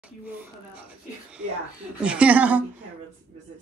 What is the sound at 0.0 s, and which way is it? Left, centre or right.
Speech, centre.